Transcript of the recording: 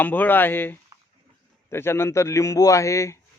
जांभळ आहे, त्याच्यानंतर लिंबू आहे.